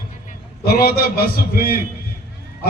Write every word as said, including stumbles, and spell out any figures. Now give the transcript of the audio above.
తర్వాత bus free.